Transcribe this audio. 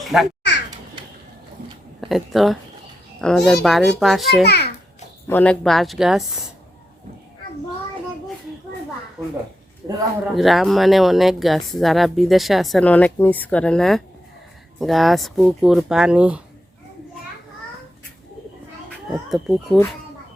এই তো আমাদের বাড়ির পাশে অনেক বাঁশ গাছ। গ্রাম মানে অনেক গাছ। যারা বিদেশে আছেন অনেক মিস করেন, হ্যাঁ? গাছ, পুকুর, পানি, এত পুকুর।